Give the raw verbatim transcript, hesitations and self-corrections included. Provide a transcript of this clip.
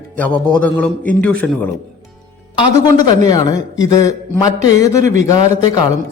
അവബോധങ്ങളും ഇൻറ്റ്യൂഷനുകളും. അതുകൊണ്ട് തന്നെയാണ് ഇത് മറ്റേതൊരു വികാരത്തെക്കാളും.